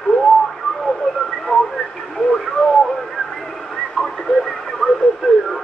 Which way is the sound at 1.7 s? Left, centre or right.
Centre.